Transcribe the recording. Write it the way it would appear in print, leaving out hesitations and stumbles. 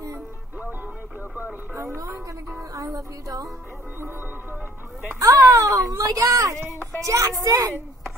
I'm going to give an I love you doll. Oh my God! Jackson!